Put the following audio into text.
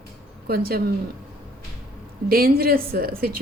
కొంచెం డేంజరస్.